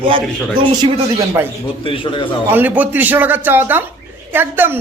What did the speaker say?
একদম সীমিত দিবেন ভাই। 3200 টাকা চাওয়া। অনলি 3200 টাকা চাওয়া দাম একদম।